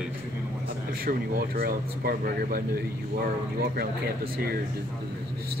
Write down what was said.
I'm sure when you walked around Spartanburg, everybody knew who you were. When you walk around campus here, do